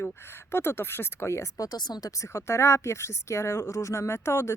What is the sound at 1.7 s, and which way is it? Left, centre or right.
A woman's voice, left.